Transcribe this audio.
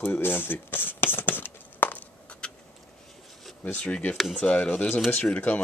Completely empty. Mystery gift inside. Oh, there's a mystery to come.